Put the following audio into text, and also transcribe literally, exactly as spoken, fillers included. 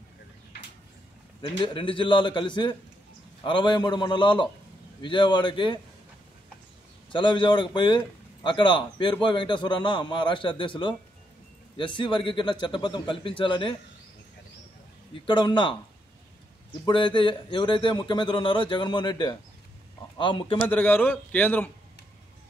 రెండు రెండు జిల్లాలు కలిసి అరవై మూడు మండలాలు విజయవాడకి చలో విజయవాడకు పోయి అక్కడ పేరుపోయి వెంకటేశ్వరన్న మా రాష్ట్ర అధ్యక్షులు ఎస్సీ వర్గీకరణ చట్టబద్ధం కల్పించాలని ఇక్కడ ఉన్న ఇప్పుడైతే ఎవరైతే ముఖ్యమంత్రి ఉన్నారో జగన్మోహన్ రెడ్డి, ఆ ముఖ్యమంత్రి గారు కేంద్రం.